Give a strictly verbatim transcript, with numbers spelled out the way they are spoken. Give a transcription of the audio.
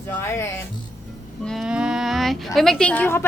Jaren. Ay. Uy, mag-thank you ka.